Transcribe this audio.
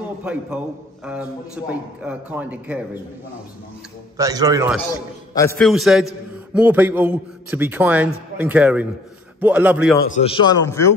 More people to be kind and caring. That is very nice. As Phil said, more people to be kind and caring. What a lovely answer. Shine on, Phil.